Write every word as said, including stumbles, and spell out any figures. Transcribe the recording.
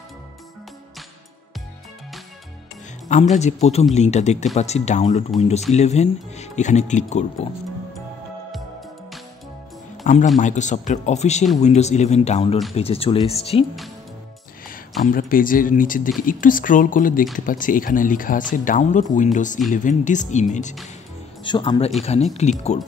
আমরা যে প্রথম লিঙ্কটা দেখতে পাচ্ছি, download Windows eleven, এখানে ক্লিক করব। আমরা মাইক্রোসফটের official Windows eleven download পেজে চলে এসেছি। আমরা পেজের নিচের দিকে একটু স্ক্রল করলে দেখতে পাচ্ছি এখানে লেখা আছে download Windows eleven disk image. So আমরা এখানে ক্লিক করব।